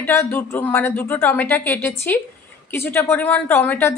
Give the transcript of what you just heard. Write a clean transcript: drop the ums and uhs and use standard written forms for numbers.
দুটো টমেটো কেটেছি, কিছুটা পরিমাণ টমেটো।